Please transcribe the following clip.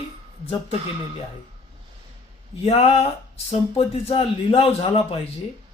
जप्त केलेली आहे. या संपत्तीचा लिलाव झाला पाहिजे.